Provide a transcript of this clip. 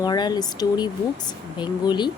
Moral story books Bengali.